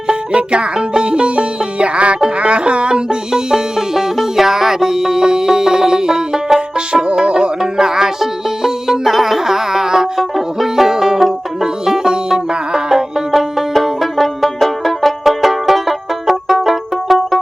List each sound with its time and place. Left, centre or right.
0.1 s music: right; by 6.6 s centre
6.7 s music: right
7.6 s music: centre
13.3 s banjo: centre